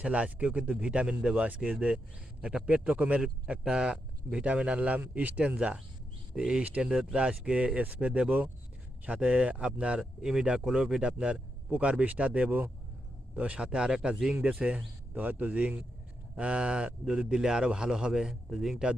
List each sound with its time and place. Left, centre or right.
0.0 s speech: right